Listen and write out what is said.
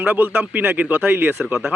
আমরা বলতাম পিনাকির কথা, ইলিয়াসের কথা।